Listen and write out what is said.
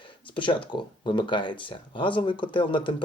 Спочатку вимикається газовий котел на температуру.